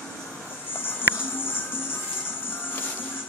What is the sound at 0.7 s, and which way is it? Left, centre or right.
Music, left.